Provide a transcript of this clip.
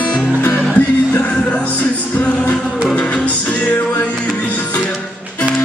Пидорасы справа, слева и везде.